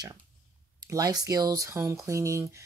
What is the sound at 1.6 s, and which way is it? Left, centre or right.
Speech, right.